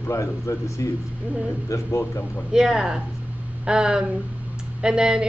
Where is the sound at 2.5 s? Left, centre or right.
Centre.